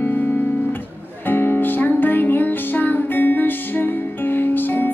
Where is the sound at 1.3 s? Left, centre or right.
Left.